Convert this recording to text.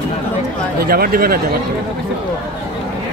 এই যাবার দিবা না, যাবার।